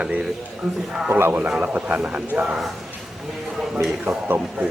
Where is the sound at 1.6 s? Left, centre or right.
Right.